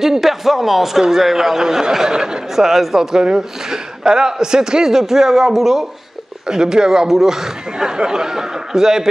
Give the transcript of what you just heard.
Une performance que vous allez voir. Ça reste entre nous. Alors, c'est triste de plus avoir boulot. De plus avoir boulot. Vous avez payé.